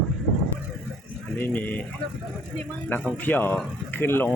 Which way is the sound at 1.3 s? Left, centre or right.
Left.